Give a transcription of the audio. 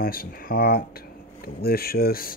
Nice and hot, delicious.